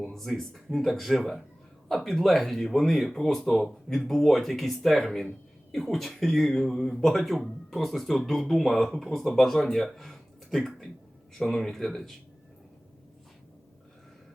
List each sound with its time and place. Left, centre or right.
0.0 s speech: centre